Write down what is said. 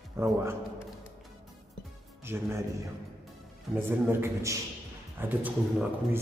روعه جمالية، مازال ما ركبتش، عاد تكون هنا.